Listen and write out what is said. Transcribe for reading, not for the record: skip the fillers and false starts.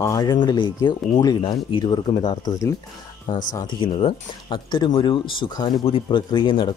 ആഴങ്ങളിലേക്ക് ഊളിയിടാൻ ഇരുവർക്കും യഥാർത്ഥത്തിൽ സാധിക്കുന്നത്. അത്തരമൊരു സുഖാനുഭൂതി പ്രക്രിയ.